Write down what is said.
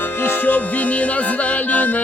І щоб війни нас далі не.